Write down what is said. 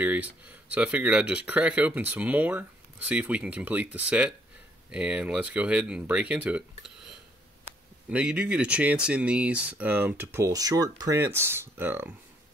Series. So I figured I'd just crack open some more, see if we can complete the set, and let's go ahead and break into it. Now you do get a chance in these to pull short prints.